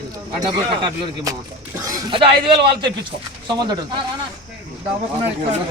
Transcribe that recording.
ఆ డబ్బులు కట్టా పిల్లలకి మామ. అదే 5,000 వాళ్ళు తెప్పించుకో సొమ్ములు.